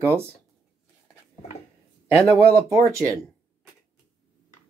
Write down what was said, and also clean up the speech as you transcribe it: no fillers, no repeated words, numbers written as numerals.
And the Wheel of Fortune.